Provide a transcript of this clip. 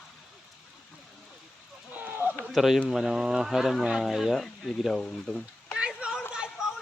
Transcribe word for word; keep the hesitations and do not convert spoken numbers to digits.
ഇത്രയും മനോഹരമായ ഈ ഗ്രൗണ്ടും.